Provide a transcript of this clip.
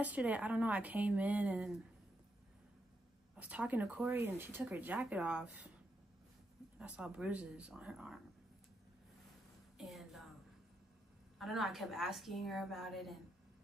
Yesterday, I don't know, I came in and I was talking to Corey and she took her jacket off. I saw bruises on her arm. And I don't know, I kept asking her about it and